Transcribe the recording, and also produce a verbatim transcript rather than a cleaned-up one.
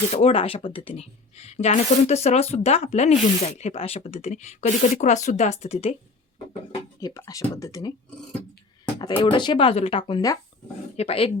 तर ओढा अशा पद्धतीने, जेणेकरून ते सरळसुद्धा आपलं निघून जाईल. हे पहा अशा पद्धतीने. कधी कधी क्रॉससुद्धा असतं तिथे. हे पहा अशा पद्धतीने. आता एवढंसे बाजूला टाकून द्या. हे पहा एक.